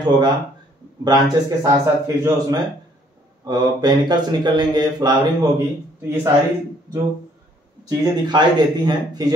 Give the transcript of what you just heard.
होगा ब्रांचेस के साथ साथ, फिर जो उसमें पेनिकल्स निकलेंगे, फ्लावरिंग होगी। तो ये सारी जो चीजें दिखाई देती हैं।